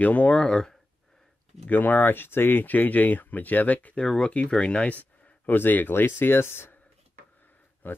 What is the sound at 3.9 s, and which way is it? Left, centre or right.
Speech, centre.